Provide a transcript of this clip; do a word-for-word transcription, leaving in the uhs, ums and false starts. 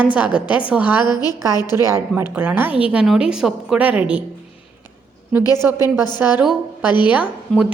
ಆಗುತ್ತೆ. ಸೊ ಹಾಗಾಗಿ ಕಾಯಿ ತುರಿ ಆ್ಯಡ್ ಮಾಡ್ಕೊಳ್ಳೋಣ. ಈಗ ನೋಡಿ, ಸೊಪ್ಪು ಕೂಡ ರೆಡಿ. ನುಗ್ಗೆ ಸೊಪ್ಪಿನ ಬಸ್ಸಾರು, ಪಲ್ಯ, ಮುದ್ದೆ.